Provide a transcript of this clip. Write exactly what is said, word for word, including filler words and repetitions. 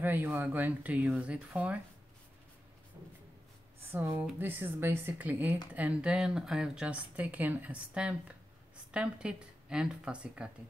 You are going to use it for. So this is basically it, and then I've just taken a stamp, stamped it and fussy cut it.